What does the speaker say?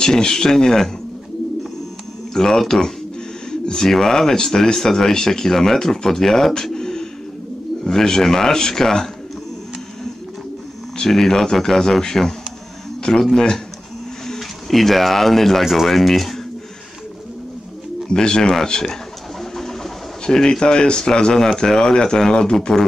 Cieńszczynie lotu z Iławy 420 km pod wiatr, wyżymaczka, czyli lot okazał się trudny, idealny dla gołębi wyżymaczy. Czyli to jest sprawdzona teoria, ten lot był